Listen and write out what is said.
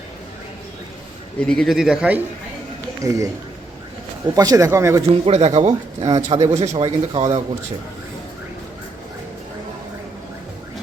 এদিকে যদি দেখাই, এই যে ওপাশে দেখো, আমি একবার জুম করে দেখাবো। ছাদে বসে সবাই কিন্তু খাওয়া দাওয়া করছে।